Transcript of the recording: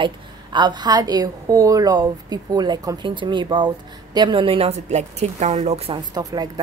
I've had a whole lot of people like complain to me about them not knowing how to like take down locks and stuff like that.